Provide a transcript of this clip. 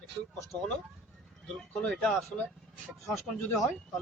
একটু কষ্ট হলো, দুঃখ হলো, এটা আসলে একটু সংস্করণ যদি হয় তাহলে।